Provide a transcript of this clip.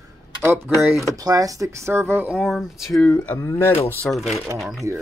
Upgrade the plastic servo arm to a metal servo arm here.